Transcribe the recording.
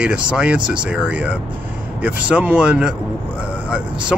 Data sciences area, if someone